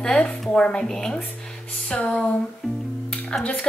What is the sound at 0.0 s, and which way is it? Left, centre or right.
A woman's voice, centre.